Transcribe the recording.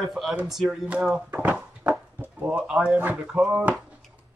If I didn't see your email. Well, I am in the code.